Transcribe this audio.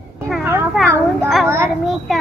Have found our meter.